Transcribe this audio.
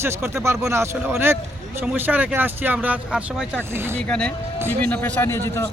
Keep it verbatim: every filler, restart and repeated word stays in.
শেষ করতে পারবো না। আসলে অনেক সমস্যা রেখে আসছি আমরা, আর সবাই চাকরিজীবী, এখানে বিভিন্ন পেশা নিয়োজিত।